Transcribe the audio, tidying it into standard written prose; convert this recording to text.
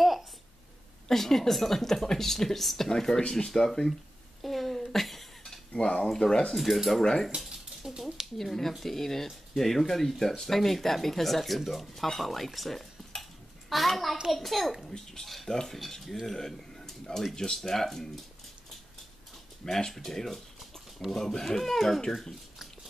She doesn't like the oyster stuffing. Like oyster stuffing? No. Well, the rest is good though, right? Mm-hmm. You don't have to eat it. Yeah, you don't got to eat that stuff. I make that because that's good though. Papa likes it. I like it too. Oyster stuffing's good. I'll eat just that and mashed potatoes. A little bit of dark turkey.